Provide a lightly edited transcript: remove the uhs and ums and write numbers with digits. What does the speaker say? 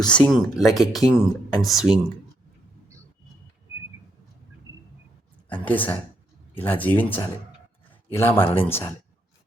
Sing like a king and swing. అంతే sir, ఇలా జీవించాలి, ఇలా మరణించాలి.